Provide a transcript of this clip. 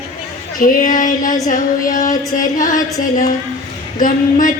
खेळायला जाऊया चला चला, गंमत.